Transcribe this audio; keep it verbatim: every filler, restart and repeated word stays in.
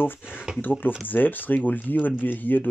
Die Druckluft selbst regulieren wir hier durch.